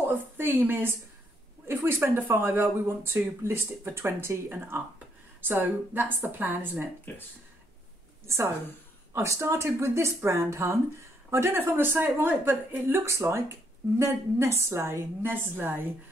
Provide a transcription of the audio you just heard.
Of theme is, if we spend a fiver, we want to list it for 20 and up. So that's the plan, isn't it? Yes. So I've started with this brand, hun. I don't know if I'm going to say it right, but it looks like Nestlé.